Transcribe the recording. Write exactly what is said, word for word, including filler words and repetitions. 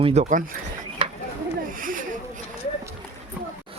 দোকান।